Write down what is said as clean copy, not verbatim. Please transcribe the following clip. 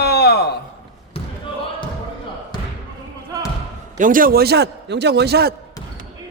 영재 one shot! 영재 one shot!